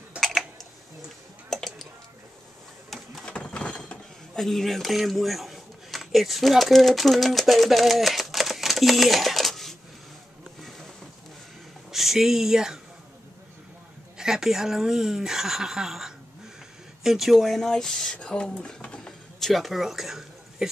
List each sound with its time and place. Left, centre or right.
0.2 s typing: centre
1.5 s music: centre
3.3 s a sound: centre
4.4 s a man's voice: centre
11.9 s speech: centre
14.1 s speech: centre
19.4 s speech: centre